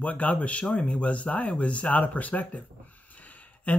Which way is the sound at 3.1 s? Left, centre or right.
Left.